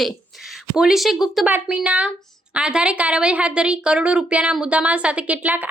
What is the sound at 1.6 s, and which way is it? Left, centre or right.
A woman's voice, right.